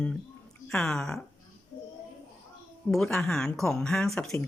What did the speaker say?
บูธอาหารของห้างสรรพสิน